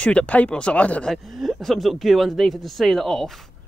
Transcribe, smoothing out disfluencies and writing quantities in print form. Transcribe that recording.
Chewed up paper or something, I don't know. Some sort of goo underneath it to seal it off.